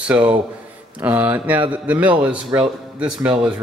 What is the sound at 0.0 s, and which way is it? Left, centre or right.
Speech, centre.